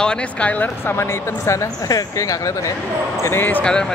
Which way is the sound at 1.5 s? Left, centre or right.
Left.